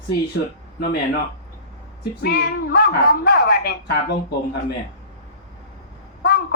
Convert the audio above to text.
สี่ชุดเนาะแม่เนาะ14 แม่นวงกลมเด้อบัดนี้ ครับวงกลมครับแม่ วงก